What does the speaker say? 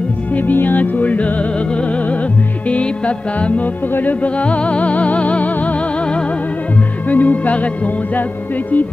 C'est bientôt l'heure et papa m'offre le bras. Nous partons à petits.